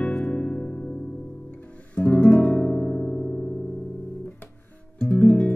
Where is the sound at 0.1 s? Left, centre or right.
Centre.